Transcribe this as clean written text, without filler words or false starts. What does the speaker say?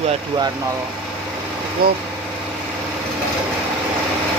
220. Cukup.